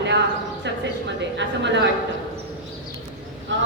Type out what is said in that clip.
आपल्या सक्सेसमध्ये, असं मला वाटतं.